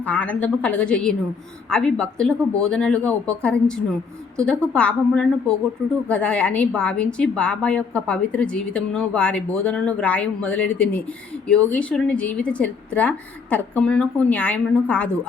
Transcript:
ఆనందము కలుగజేయును. అవి భక్తులకు బోధనలుగా ఉపకరించును. తుదకు పాపములను పోగొట్టుట గదా అని భావించి బాబా యొక్క పవిత్ర జీవితమును, వారి బోధనలను వ్రాయ మొదలెడితిని. యోగీశ్వరుని జీవిత చరిత్ర తర్కమునకు న్యాయమునకు కాదు.